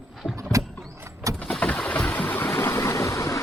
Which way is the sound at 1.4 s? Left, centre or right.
Centre.